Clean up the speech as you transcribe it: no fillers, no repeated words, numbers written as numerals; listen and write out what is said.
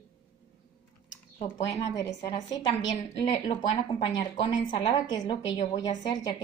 Lo pueden aderezar así. También lo pueden acompañar con ensalada, que es lo que yo voy a hacer, ya que